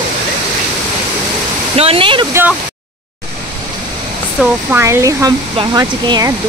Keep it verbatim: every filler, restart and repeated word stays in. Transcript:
नोने रुक जाओ। So finally हम पहुंच गए हैं।